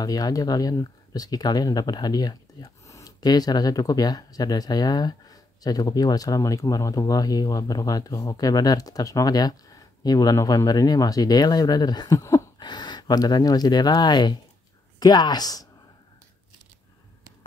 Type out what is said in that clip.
Kali aja kalian rezeki kalian dapat hadiah gitu ya. Oke, saya rasa cukup ya share dari saya. Saya cukupi. Wassalamualaikum warahmatullahi wabarakatuh. Oke brother, tetap semangat ya. Ini bulan November ini masih delay brother. Orderannya masih delay. Gas.